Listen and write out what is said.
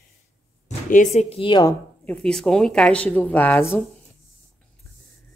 Esse aqui, ó, eu fiz com o encaixe do vaso.